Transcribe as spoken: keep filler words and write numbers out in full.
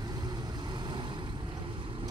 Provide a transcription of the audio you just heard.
(no speech)